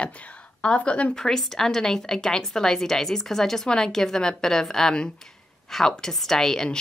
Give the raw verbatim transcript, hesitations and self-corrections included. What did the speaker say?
I've got them pressed underneath against the Lazy Daisies because I just want to give them a bit of um, help to stay in.